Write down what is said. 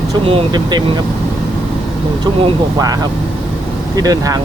ชั่วโมงเต็มๆครับ1 ชั่วโมงกว่าๆครับ ที่เดินทาง